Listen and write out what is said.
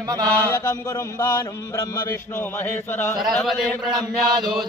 नायकं गुरुं भानुं ब्रह्म विष्णु महेश्वर सरस्वती प्रणम्यादो।